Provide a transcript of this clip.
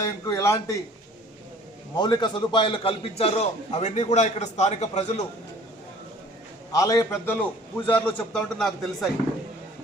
ఎలాంటి మౌలిక సదుపాయాలు కల్పించారో అవన్నీ కూడా ఇక్కడ స్థానిక ప్రజలు, ఆలయ పెద్దలు, పూజారులు చెప్తా ఉంటే నాకు తెలిసాయి.